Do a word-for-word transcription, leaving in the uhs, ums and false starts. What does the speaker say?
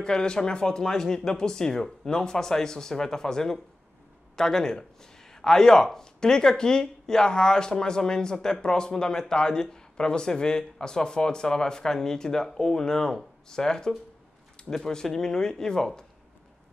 Eu quero deixar minha foto mais nítida possível. Não faça isso, você vai estar fazendo caganeira. Aí, ó, clica aqui e arrasta mais ou menos até próximo da metade para você ver a sua foto, se ela vai ficar nítida ou não, certo? Depois você diminui e volta.